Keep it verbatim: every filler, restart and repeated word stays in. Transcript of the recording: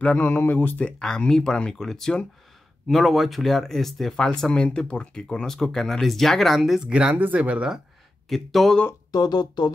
plano no me guste a mí para mi colección, no lo voy a chulear este, falsamente, porque conozco canales ya grandes, grandes de verdad, que todo, todo, todo.